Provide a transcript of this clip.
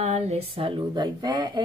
Les saluda Ibe.